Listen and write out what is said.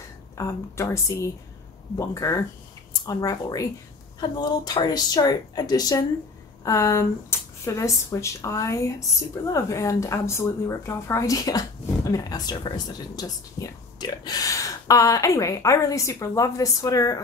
Darcy Wunker on Ravelry had the little TARDIS chart edition for this, which I super love and absolutely ripped off her idea. I mean, I asked her first, I didn't just, you know, do it. Anyway, I really super love this sweater.